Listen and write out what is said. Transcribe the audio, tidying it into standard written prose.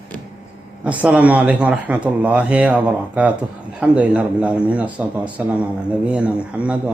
আসসালামু আলাইকুম রহমতুল্লাহ আবরকাত। আলহামদুলিল্লাহ রাব্বিল আলামিন, আসসালাতু ওয়াসসালামু আলা নবিয়িনা মুহাম্মদ।